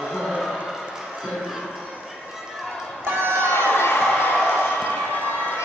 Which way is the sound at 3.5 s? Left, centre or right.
Left.